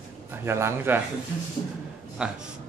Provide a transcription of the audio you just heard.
อ่ะอย่าล้างจ้ะ อ่ะ